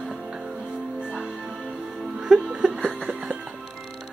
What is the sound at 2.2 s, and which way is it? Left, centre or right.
Music, centre.